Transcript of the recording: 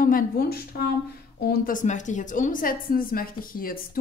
Mein Wunschtraum und das möchte ich jetzt umsetzen, das möchte ich hier jetzt